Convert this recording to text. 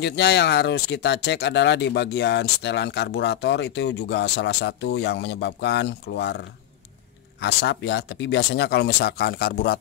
Selanjutnya yang harus kita cek adalah di bagian setelan karburator, itu juga salah satu yang menyebabkan keluar asap ya. Tapi biasanya kalau misalkan karburator